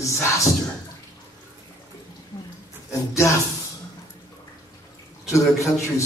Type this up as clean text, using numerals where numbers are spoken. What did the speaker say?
Disaster and death to their countries.